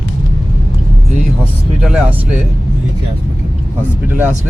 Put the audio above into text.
এই হসপিটালে আসলে।